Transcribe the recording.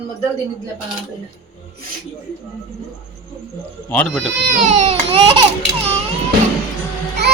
ముద్దలు తినిద్లే. వాటర్ పెట్టు.